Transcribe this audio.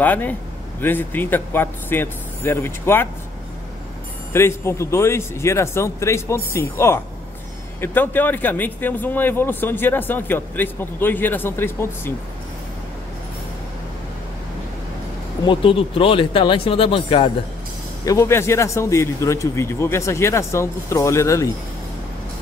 Lá, né? 230 400 024 3.2, geração 3.5. Ó, então teoricamente temos uma evolução de geração aqui, ó, 3.2 geração 3.5. O motor do troller tá lá em cima da bancada. Eu vou ver a geração dele durante o vídeo. Vou ver essa geração do troller ali.